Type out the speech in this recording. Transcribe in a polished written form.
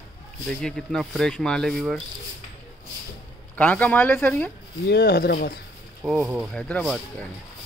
देखिए कितना फ्रेश माल है व्यूअर्स। कहाँ का माल है सर ये? ये हैदराबाद। ओहो, हैदराबाद का है।